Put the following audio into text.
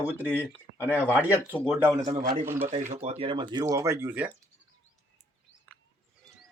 ઉતરી અને વાડીએ જ છું ગોડાઉન, તમે વાડી પણ બતાવી શકો. અત્યારે એમાં જીરું વવાઈ ગયું છે.